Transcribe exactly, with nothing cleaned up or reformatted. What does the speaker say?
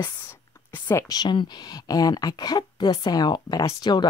Section, and I cut this out, but I still